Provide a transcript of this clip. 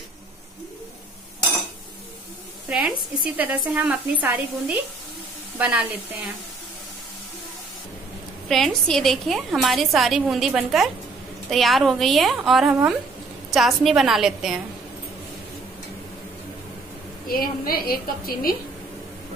Friends, इसी तरह से हम अपनी सारी बूंदी बना लेते हैं। फ्रेंड्स, ये देखिए हमारी सारी बूंदी बनकर तैयार हो गई है और अब हम चाशनी बना लेते हैं। ये हमने 1 कप चीनी।